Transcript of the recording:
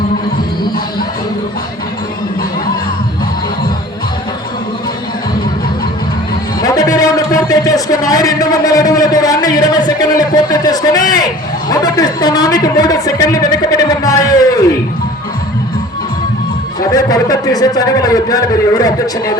మొదటి రౌండ్ పూర్తి చేసుకున్నాయి. 200 అడుగుల దూరాన్ని 20 సెకండ్లు పూర్తి చేసుకుని మొదటి స్థానానికి 3 సెకండ్లు వెనుకబడి ఉన్నాయి. అదే కొలత తీసే వాళ్ళ యుద్ధాలు మీరు ఎవరు అధ్యక్ష.